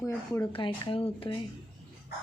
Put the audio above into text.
पुढं काय काय होतोय.